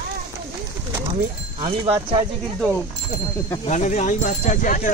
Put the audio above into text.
আমি বাচ্চা আছি কিন্তু, মানে আমি বাচ্চা আছি একটা।